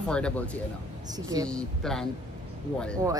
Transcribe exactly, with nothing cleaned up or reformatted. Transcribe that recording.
Affordable si ano, Sige. Si plant wall. Oh,